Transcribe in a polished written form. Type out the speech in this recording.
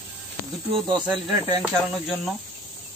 দুটো 10,000 litre tank চালানোর জন্য।